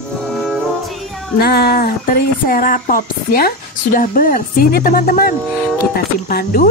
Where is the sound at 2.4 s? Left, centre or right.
Left.